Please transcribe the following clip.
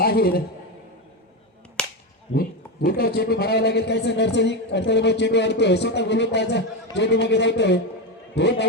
बाहेर. उलटा चेंडू म्हणावा लागेल. काहीच नर्सरी अडथळा चेंडू अडतोय. स्वतः गोलंदाज चेंडू मागे धावतोय. दोन.